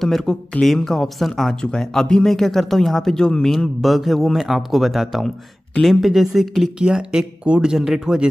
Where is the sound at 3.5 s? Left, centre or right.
Centre.